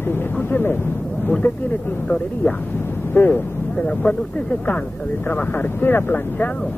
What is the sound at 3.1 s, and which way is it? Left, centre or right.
Speech, left.